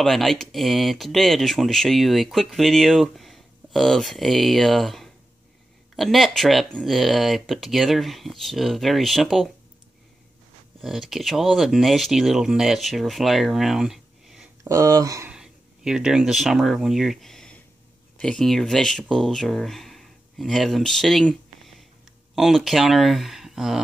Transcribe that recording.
By night, and today I just want to show you a quick video of a gnat trap that I put together. It's very simple to catch all the nasty little gnats that are flying around here during the summer when you're picking your vegetables and have them sitting on the counter.